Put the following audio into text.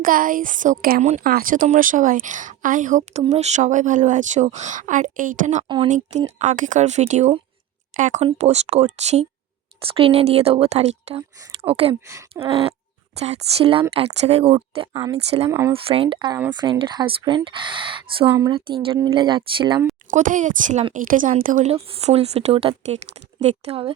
Guys, so কেমন আছো তোমরা সবাই? I hope তোমরা সবাই ভালো আছো। আর এইটা না অনেক দিন আগেকার ভিডিও, এখন পোস্ট করছি, স্ক্রিনে দিয়ে দেবো তারিখটা। ওকে, যাচ্ছিলাম এক জায়গায় ঘুরতে, আমি ছিলাম, আমার ফ্রেন্ড আর আমার ফ্রেন্ডের হাজব্যান্ড। সো আমরা তিনজন মিলে যাচ্ছিলাম। কোথায় যাচ্ছিলাম এইটা জানতে হলে ফুল ভিডিওটা দেখতে হবে।